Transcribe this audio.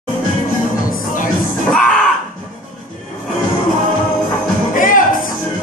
Ah! Hips!